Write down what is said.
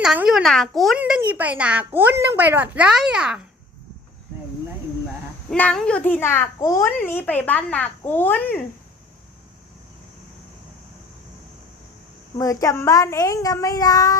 หนังอยู่หนากุ้นนึงอีไปหนากุ้นนึงไปรอดไรอ่ะ ไม่มา หนังอยู่ที่นากุ้นนี่ไปบ้านนากุ้น มือจำบ้านเองก็ไม่ได้